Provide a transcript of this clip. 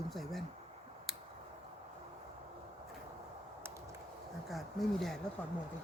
มใส่แว่น อากาศไม่มีแดดแล้วถอดหมวก